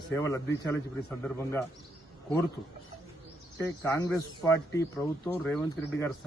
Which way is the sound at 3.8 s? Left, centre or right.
Centre.